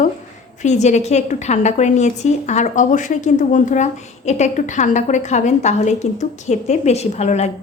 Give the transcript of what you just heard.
ফ্রিজে রেখে একটু ঠান্ডা করে নিয়েছি। আর অবশ্যই কিন্তু বন্ধুরা এটা একটু ঠান্ডা করে খাবেন, তাহলেই কিন্তু খেতে বেশি ভালো লাগবে।